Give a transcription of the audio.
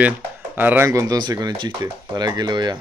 Bien, arranco entonces con el chiste. Para que lo voy a.